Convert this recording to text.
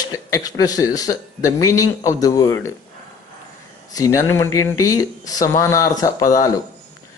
Expresses the meaning of the word. Synonym అంటే ఏంటి? సమానార్థ పదాలు.